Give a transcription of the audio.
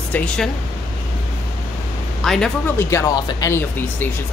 Station. I never really get off at any of these stations.